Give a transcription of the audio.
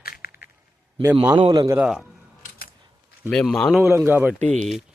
మేము మానవులం కదా, మేము మానవులం కాబట్టి.